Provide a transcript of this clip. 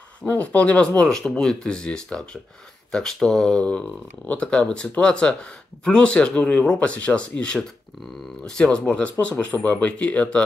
Ну, вполне возможно, что будет и здесь также. Так что вот такая вот ситуация. Плюс, я же говорю, Европа сейчас ищет все возможные способы, чтобы обойти это.